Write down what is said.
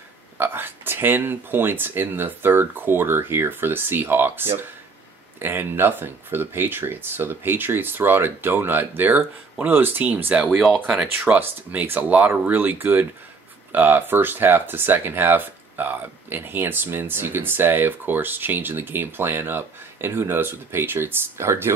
10 points in the third quarter here for the Seahawks. Yep. And nothing for the Patriots. So the Patriots throw out a donut. They're one of those teams that we all kind of trust makes a lot of really good first half to second half enhancements, you could say, of course, changing the game plan up. And who knows what the Patriots are doing.